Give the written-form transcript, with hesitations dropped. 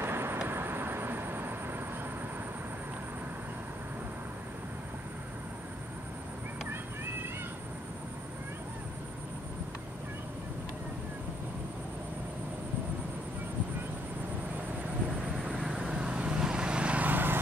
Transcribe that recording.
(no speech)